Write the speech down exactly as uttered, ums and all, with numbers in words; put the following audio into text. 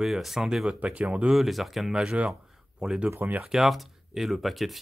Scinder votre paquet en deux, les arcanes majeures pour les deux premières cartes et le paquet de